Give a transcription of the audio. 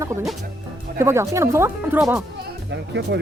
해놨거든요. 대박이야. 승현아 무서워? 한번 들어와 봐. 나는 키가 커.